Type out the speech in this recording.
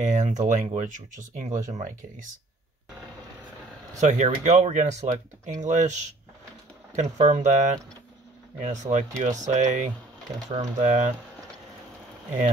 And the language, which is English in my case. So here we go. We're going to select English, confirm that. We're going to select USA, confirm that. And